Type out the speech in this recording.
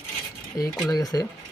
এই খুলে গেছে।